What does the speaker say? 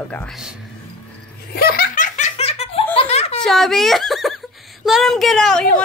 Oh gosh. Chubby, let him get out. He